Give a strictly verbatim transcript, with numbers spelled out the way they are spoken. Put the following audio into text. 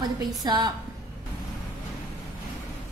பைசா.